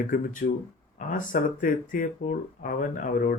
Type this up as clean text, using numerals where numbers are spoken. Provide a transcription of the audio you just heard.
അനുഗമിച്ചു. ആ സ്ഥലത്ത് എത്തിയപ്പോൾ അവൻ അവരോട്.